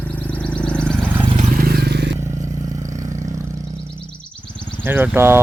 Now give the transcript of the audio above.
Nyob zoo rau.